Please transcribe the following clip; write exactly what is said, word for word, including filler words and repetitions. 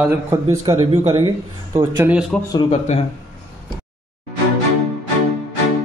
आज हम खुद भी इसका रिव्यू करेंगे, तो चलिए इसको शुरू करते हैं।